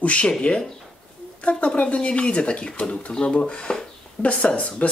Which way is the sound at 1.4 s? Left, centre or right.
Left.